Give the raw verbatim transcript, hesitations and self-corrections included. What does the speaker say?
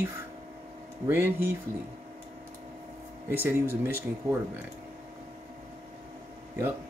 Ren Heathley. They said he was a Michigan quarterback. Yep.